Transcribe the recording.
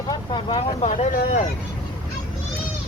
ครับถอดวางบนเบาะได้เลย